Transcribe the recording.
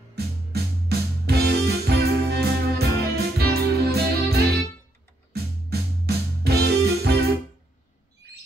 (no speech)